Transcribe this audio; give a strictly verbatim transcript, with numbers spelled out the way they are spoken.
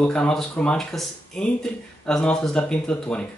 Colocar notas cromáticas entre as notas da pentatônica.